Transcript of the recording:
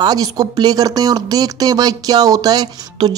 आज इसको प्ले करते हैं और देखते हैं भाई क्या होता है। तो।